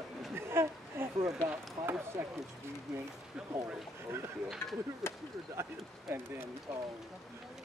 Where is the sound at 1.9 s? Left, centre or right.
Right.